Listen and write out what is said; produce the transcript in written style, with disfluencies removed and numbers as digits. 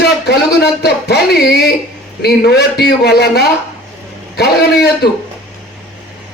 కలుగునంత పని నీ నోటి వలన కలగనీయద్దు.